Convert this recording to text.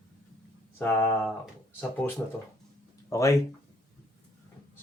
Sa post na to. Okay?